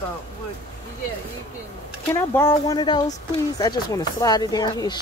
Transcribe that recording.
Can I borrow one of those, please? I just want to slide it down his.